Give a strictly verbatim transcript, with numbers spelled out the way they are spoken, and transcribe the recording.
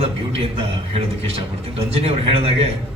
Beauty ಅಂತ ಹೇಳೋದಕ್ಕೆ ಇಷ್ಟಪಡ್ತೀನಿ. ರಂಜನಿ ಅವ್ರು ಹೇಳಿದಾಗೆ.